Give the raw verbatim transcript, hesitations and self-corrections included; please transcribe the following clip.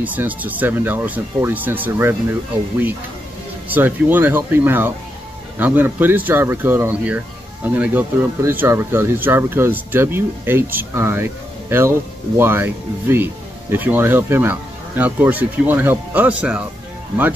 Cents to seven dollars and forty cents in revenue a week. So if you want to help him out, I'm gonna put his driver code on here. I'm gonna go through and put his driver code. His driver code is W H I L Y V if you wanna help him out. Now, of course, if you wanna help us out, my